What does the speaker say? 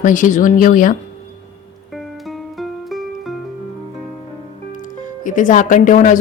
आपण शिजवून घेऊया. इथे झाकण ठेवून अजून.